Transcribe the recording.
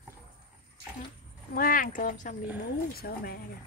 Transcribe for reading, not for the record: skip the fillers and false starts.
Má ăn cơm xong đi bú sữa mẹ kìa.